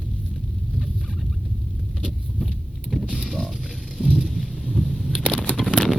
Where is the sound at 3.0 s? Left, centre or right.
Right.